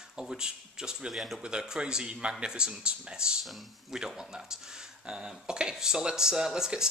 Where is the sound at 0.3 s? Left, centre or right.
Centre.